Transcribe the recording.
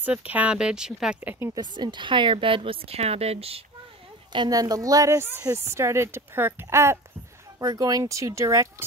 Of cabbage. In fact, I think this entire bed was cabbage. And then the lettuce has started to perk up. We're going to direct